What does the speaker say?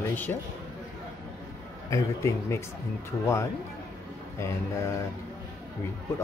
Malaysia. Everything mixed into one, and we put.